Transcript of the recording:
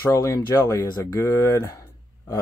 Petroleum jelly is a good